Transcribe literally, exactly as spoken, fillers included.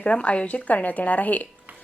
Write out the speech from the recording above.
कार्यक्रम आयोजित करण्यात येणार आहे.